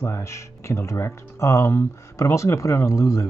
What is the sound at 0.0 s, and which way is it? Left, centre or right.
Speech, left.